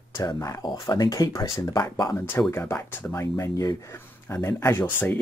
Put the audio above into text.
Turn that off, and then keep pressing the back button until we go back to the main menu. And then, as you'll see,